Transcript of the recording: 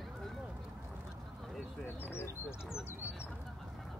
SFA.